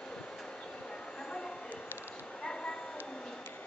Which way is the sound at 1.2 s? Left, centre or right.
Left.